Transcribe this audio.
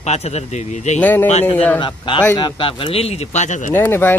5000 दे दिए, जाइए। नहीं, नहीं, नहीं यार। आपका, भाई। आपका, आपका ले लीजिए 5000। नहीं, नहीं भाई।